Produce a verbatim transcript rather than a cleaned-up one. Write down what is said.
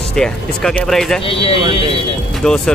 है। इसका क्या प्राइस है? दो सौ।